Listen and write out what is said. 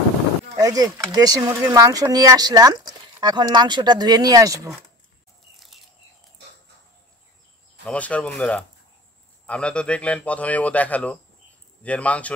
এই যে দেশি মুরগির মাংস নিয়ে আসলাম, এখন মাংসটা ধুয়ে নিয়ে আসবো। নমস্কার বন্ধুরা, আপনারা তো দেখলেন প্রথমে ও দেখালো যে মাংস।